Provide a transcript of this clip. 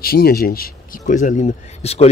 Tinha, gente, que coisa linda. Escolhi.